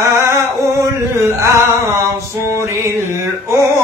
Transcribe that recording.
الأعصر.